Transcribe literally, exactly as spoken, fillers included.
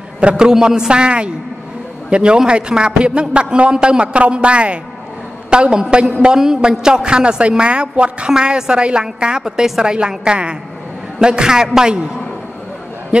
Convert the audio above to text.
ព្រះគ្រូមុនសាយ ញាតិញោម ហើយអាត្មាភាពនឹងដឹកនាំទៅមួយក្រុមដែរ ទៅបំពេញបុណ្យបញ្ចុះខណ្ឌសីមាវត្តខ្មែរសេរីលង្កា ប្រទេសសេរីលង្កា នៅខែបី។